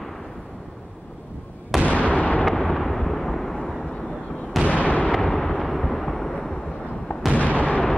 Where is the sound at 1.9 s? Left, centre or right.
Left.